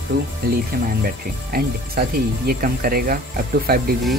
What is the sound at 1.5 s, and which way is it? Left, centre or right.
Speech, right.